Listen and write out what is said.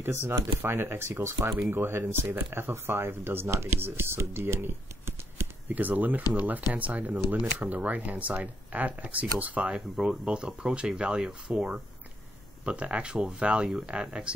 Because it's not defined at x equals 5, we can go ahead and say that f of 5 does not exist, so DNE. Because the limit from the left-hand side and the limit from the right-hand side at x equals 5 both approach a value of 4, but the actual value at x